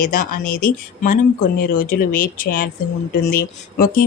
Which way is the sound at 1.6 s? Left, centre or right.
Left.